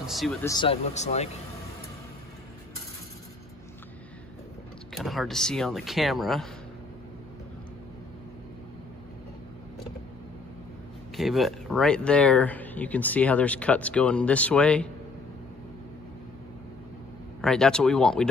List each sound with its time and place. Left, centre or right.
0.0 s speech: centre
0.5 s speech: centre
4.9 s speech: centre
11.1 s speech: centre
17.4 s speech: centre